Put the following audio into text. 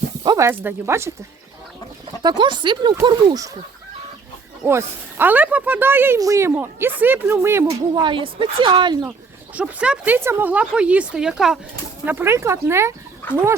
Овес даю, бачите? Також сиплю в кормушку. Ось. Але попадає й мимо. І сиплю мимо буває спеціально, щоб вся птиця могла поїсти, яка, наприклад, не може.